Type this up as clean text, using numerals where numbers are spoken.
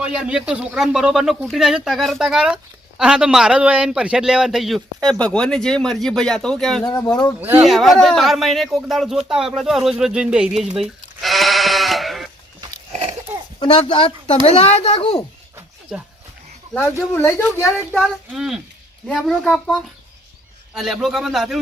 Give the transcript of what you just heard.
યાર, મેં એક તો છોકરાને બરોબર નો કૂટી નાખ્યો તગારા તગારા. હા, તો મારા જ હોય એને પરસાદ લેવાનું થઈ ગયું. એ ભગવાનની જેવી મરજી ભાઈ, આ તો હું કહેવાય. ના, ના, બરોબર. તહેવાર ભાઈ 12 મહિને કોક દાડો જોતા હોય, આપણે તો રોજ રોજ જોઈને બેહી રહીએ છીએ ભાઈ. અને આ તમે લાયા તા કુ? ચા. લાવજો, હું લઈ જાઉં ઘેર એક દાળ લેબડો કાપવા. આ લેબડો કાપા દાંતેરું.